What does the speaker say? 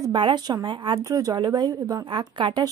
বাড়ার সময় আর্দ্র জলবায়ু এবং আখ কাটার।